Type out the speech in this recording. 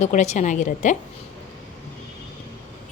ಅದು ಕೂಡ ಚೆನ್ನಾಗಿರುತ್ತೆ.